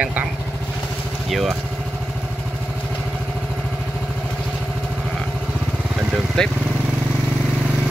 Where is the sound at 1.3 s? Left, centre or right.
Centre.